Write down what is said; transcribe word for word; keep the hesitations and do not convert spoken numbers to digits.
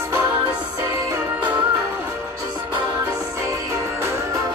Wanna see you, just wanna see you.